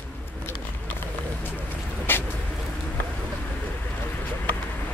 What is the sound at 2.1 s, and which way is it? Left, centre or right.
Vehicle, left.